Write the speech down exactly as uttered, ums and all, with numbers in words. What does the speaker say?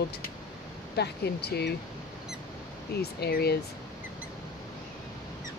Back into these areas.